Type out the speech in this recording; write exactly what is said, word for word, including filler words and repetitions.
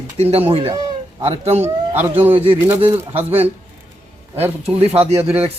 তিনটা মহিলা, আরেকটা আরেকজন ওই যে রিনাদের হাজবেন্ড এর চুল দিয়ে ফা দিয়া ধরে রাখছে।